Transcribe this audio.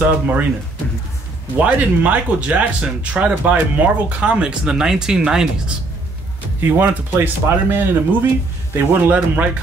Submariner. Why did Michael Jackson try to buy Marvel Comics in the 1990s? He wanted to play Spider-Man in a movie. They wouldn't let him write.